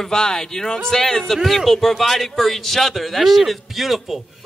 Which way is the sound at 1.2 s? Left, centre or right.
Centre.